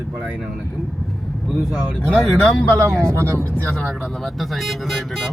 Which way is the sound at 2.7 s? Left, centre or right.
Right.